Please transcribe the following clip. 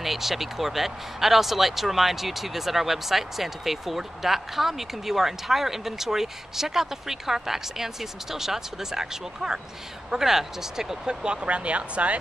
Chevy Corvette. I'd also like to remind you to visit our website, santafeford.com. You can view our entire inventory, check out the free Carfax, and see some still shots for this actual car. We're gonna just take a quick walk around the outside.